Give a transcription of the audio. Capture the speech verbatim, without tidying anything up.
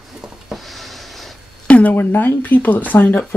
And there were nine people that signed up for